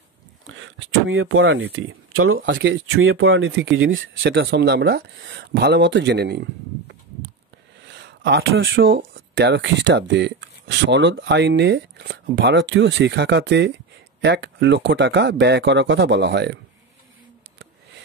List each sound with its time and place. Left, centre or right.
0.6 s speech: right
7.9 s speech: right